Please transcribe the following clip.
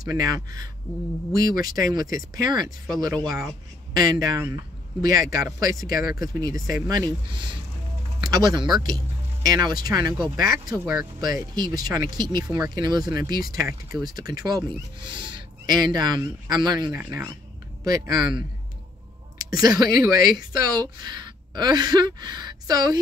Now, we were staying with his parents for a little while, and we had got a place together because we needed to save money. I wasn't working, and I was trying to go back to work, but he was trying to keep me from working. It was an abuse tactic. It was to control me. And I'm learning that now. But so anyway, so